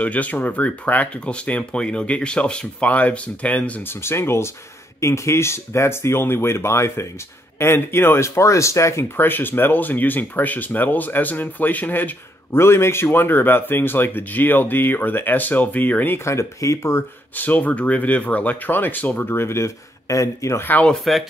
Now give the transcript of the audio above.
So just from a very practical standpoint, you know, get yourself some fives, some tens, and some singles in case that's the only way to buy things. And, you know, as far as stacking precious metals and using precious metals as an inflation hedge, really makes you wonder about things like the GLD or the SLV or any kind of paper silver derivative or electronic silver derivative, and, you know, how effective